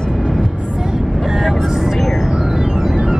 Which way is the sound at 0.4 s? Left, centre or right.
Centre.